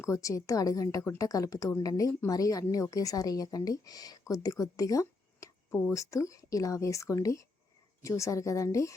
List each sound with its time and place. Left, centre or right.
0.0 s a woman's voice: left